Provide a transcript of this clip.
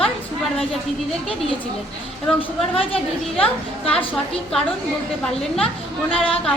Supervisor দিদিদেরকে দিয়েছিলেন এবং supervisor দিদিরাও তার সঠিক কারণ বলতে পারলেন না। ওনারা।